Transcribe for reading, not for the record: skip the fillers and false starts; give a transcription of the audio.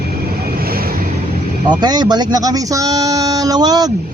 Okay, balik na kami sa Laoag.